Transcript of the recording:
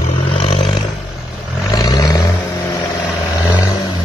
(no speech)